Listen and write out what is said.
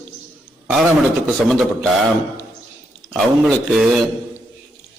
ஆறாம் இடத்துக்கு சம்மந்தப்பட்டா அவங்களுக்கு.